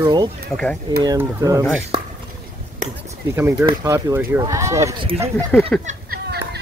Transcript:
Old. Okay. And really nice. It's becoming very popular here at the club. Excuse me.